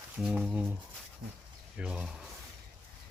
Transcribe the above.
이야.